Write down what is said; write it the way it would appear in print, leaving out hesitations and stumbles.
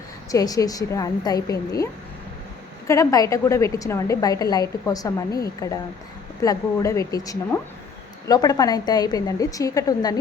చేసేసిర్రు, అంత అయిపోయింది. ఇక్కడ బయట కూడా పెట్టించినామండి. బయట లైట్ కోసం అని ఇక్కడ ప్లగ్ కూడా పెట్టించినాము. లోపల పని అయితే అయిపోయిందండి. చీకటి ఉందని.